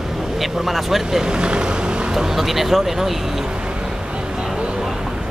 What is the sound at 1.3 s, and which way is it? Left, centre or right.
Vehicle, right.